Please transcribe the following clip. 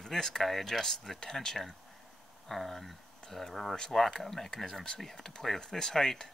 This guy adjusts the tension on the reverse lockout mechanism, so you have to play with this height.